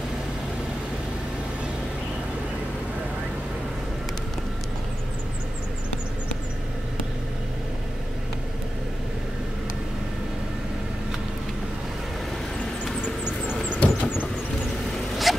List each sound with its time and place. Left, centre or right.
13.8 s vehicle: left
15.3 s zipper: centre